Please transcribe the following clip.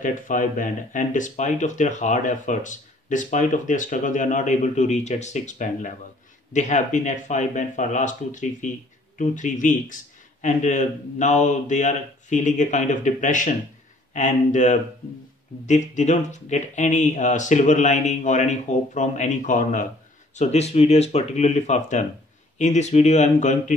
At 5 band, and despite of their hard efforts, despite of their struggle, they are not able to reach at 6 band level. They have been at 5 band for last 2-3 weeks, and now they are feeling a kind of depression, and they don't get any silver lining or any hope from any corner. So this video is particularly for them. In this video, I am going to